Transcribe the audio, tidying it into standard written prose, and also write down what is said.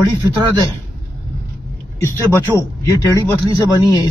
बड़ी फितरत है, इससे बचो। ये टेढ़ी पसली से बनी है।